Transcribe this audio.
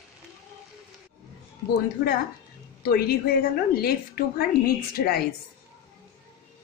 বন্ধুরা, তৈরি হয়ে গেল left over mixed rice.